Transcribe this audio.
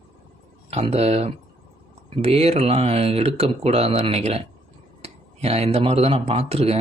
அந்த வேரெல்லாம் எடுக்கக்கூடாதுன்னு தான் நினைக்கிறேன். ஏன்னா இந்த மாதிரி தான் நான் பார்த்துருக்கேன்.